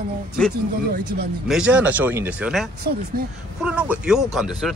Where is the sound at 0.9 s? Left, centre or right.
Right.